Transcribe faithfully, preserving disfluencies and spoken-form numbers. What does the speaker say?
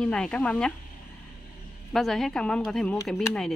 Này các măm nhé. Bao giờ hết các măm có thể mua cái pin này để.